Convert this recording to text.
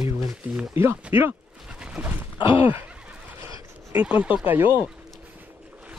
Muy buen tiro. Mira, mira. ¡Ah! En cuanto cayó.